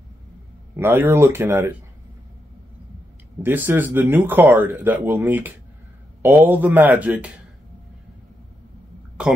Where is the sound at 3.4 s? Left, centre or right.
Centre.